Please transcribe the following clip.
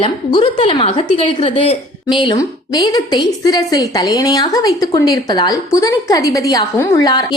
குருத்தலமாக திகழ்கிறது. மேலும் வேதத்தை சிரசில் தலையணையாக வைத்துக் கொண்டிருப்பதால் புதனுக்கு அதிபதியாகவும் உள்ளார்.